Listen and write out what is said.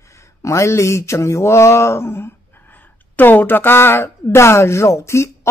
Maiv Lis tseem yuav raug rov qab dag zaum thib